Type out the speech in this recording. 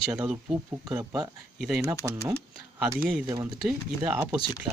அதாவது பூ பூக்கிறப்ப இதை என்ன பண்ணணும், அதையே இதை வந்துட்டு இதை ஆப்போசிட்டில்.